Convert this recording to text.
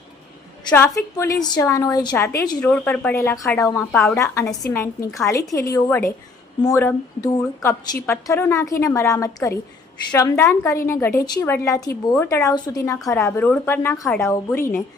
Traffic police જવાનોએ જાતે જ રોડ પર પડેલા ખાડાઓમાં પાવડા અને સિમેન્ટની ખાલી થેલીઓ વડે મોરમ, ધૂળ, કપચી, પથ્થરો નાખીને મરામત કરી શ્રમદાન કરીને ગઢેચી વડલાથી બોર તળાવ સુધીના ખરાબ રોડ પરના ખાડાઓ બૂરીને.